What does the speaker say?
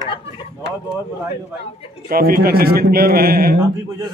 बहुत बहुत बधाई हो भाई। काफ़ी कंसिस्टेंट प्लेयर रहे हैं।